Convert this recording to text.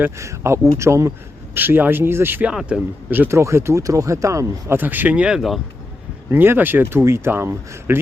a uczą przyjaźni ze światem, że trochę tu, trochę tam, a tak się nie da. Nie da się tu i tam.